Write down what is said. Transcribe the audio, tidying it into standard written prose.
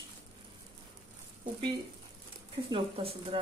Bu bir püf noktasıdır.